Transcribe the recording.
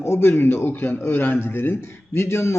O bölümünde okuyan öğrencilerin videonun